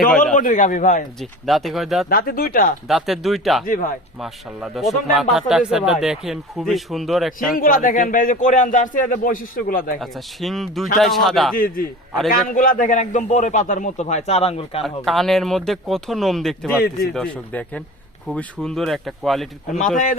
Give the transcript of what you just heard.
Double বডির গাভি ভাই। জি, দাঁতে কয় দাঁত? দাঁতে দুইটা। দাঁতে দুইটা। জি ভাই। মাশাআল্লাহ দর্শক, মাথার টাক্সারটা দেখেন, খুবই সুন্দর একটা শিংগুলা দেখেন ভাই, যে কোরিয়ান জার্সি এর বৈশিষ্ট্যগুলা দেখেন। আচ্ছা, শিং দুইটাই সাদা। জি জি। আর কানগুলা দেখেন একদম বড় পাতার মতো ভাই, চার আঙ্গুল কান হবে। কানের মধ্যে কত নোম দেখতে পাচ্ছি দর্শক দেখেন, খুবই সুন্দর একটা কোয়ালিটির। মাথায়।